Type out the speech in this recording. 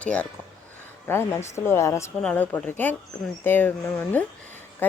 இருக்கும். அதனால் மஞ்சத்தூள் ஒரு அரை ஸ்பூன் அளவு போட்டிருக்கேன். தேவை வந்து.